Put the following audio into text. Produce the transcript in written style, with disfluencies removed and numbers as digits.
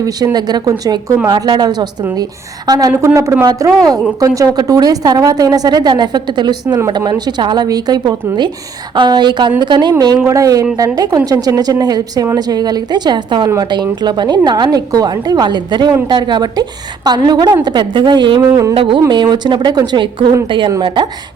విషయం దగ్గర కొంచెం ఎక్కువ మాట్లాడాల్సి వస్తుంది అని అనుకున్నప్పుడు మాత్రం కొంచెం ఒక 2 డేస్ తర్వాత అయినా సరే దాని ఎఫెక్ట్ తెలుస్తుంది అనమాట. మనిషి చాలా వీక్ అయిపోతుంది. ఇక అందుకని మేము కూడా ఏంటంటే కొంచెం చిన్న చిన్న హెల్ప్స్ ఏమైనా చేయగలిగితే చేస్తామన్నమాట ఇంట్లో పని. నాన్న ఎక్కువ అంటే వాళ్ళిద్దరే ఉంటారు కాబట్టి పనులు కూడా అంత పెద్దగా ఏమీ ఉండవు. మేము వచ్చినప్పుడే కొంచెం ఎక్కువ ఉంటాయి అన్నమాట.